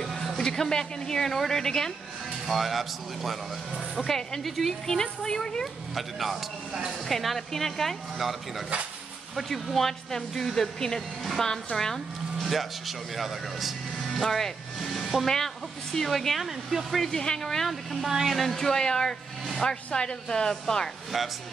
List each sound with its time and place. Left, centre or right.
0.0 s a woman's voice: centre
2.4 s speech: centre
4.0 s speech: centre
4.4 s speech: centre
4.8 s speech: centre
5.9 s speech: centre
12.4 s speech: centre
16.4 s speech: centre
17.0 s speech: centre
18.0 s speech: centre
18.4 s speech: centre